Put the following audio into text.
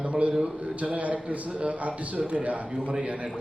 നമ്മളൊരു ചില characters ആർട്ടിസ്റ്റുകൾക്ക് humour ചെയ്യാനായിട്ട്.